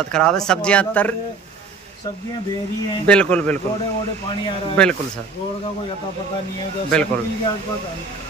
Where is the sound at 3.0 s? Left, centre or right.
Centre.